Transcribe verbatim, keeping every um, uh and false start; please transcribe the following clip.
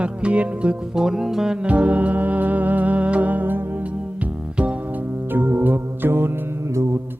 คเพียรฝึกฝนมานาน จวบจนหลุด